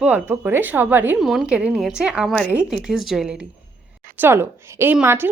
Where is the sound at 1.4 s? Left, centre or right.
Centre.